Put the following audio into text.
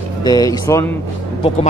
Y son un poco más.